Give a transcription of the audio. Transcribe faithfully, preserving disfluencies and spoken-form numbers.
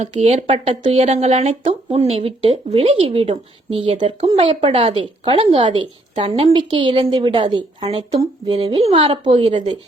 உனக்கு ஏற்பட்ட துயரங்கள் அனைத்தும் உன்னை விட்டு விலகிவிடும். நீ எதற்கும் பயப்படாதே, கலங்காதே, தன்னம்பிக்கை இழந்து விடாதே. அனைத்தும் விரைவில் மாறப்போகிறது.